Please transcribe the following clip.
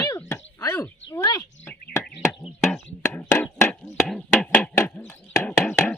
આયુ. ઓય.